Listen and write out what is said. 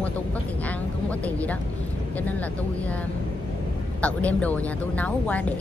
Tôi không có tiền ăn, không có tiền gì đó, cho nên là tôi tự đem đồ nhà tôi nấu qua để.